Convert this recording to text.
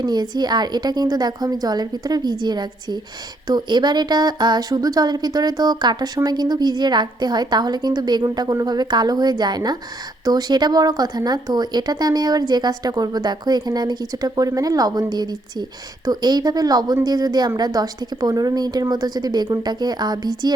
নিয়েছি। আর এটা কিন্তু দেখো আমি জলের ভিতরে ভিজিয়ে রাখছি। তো এবার এটা শুধু জলের ভিতরে তো কাটার সময় কিন্তু ভিজিয়ে রাখতে হয়, তাহলে কিন্তু বেগুনটা কোনোভাবে কালো হয়ে যায় না। তো সেটা বড় কথা না। তো এটাতে আমি আবার যে কাজটা করব, দেখো এখানে আমি কিছুটা পরিমাণে লবণ দিয়ে দিচ্ছি। তো এইভাবে লবণ দিয়ে যদি আমরা 10 থেকে 15 মিনিটের মতো যদি বেগুনটাকে ভিজিয়ে